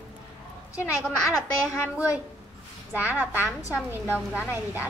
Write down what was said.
Chiếc này có mã là P20, giá là 800.000 đồng, giá này thì đã.